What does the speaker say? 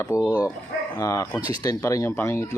Po consistent pa rin yung pangingitlog.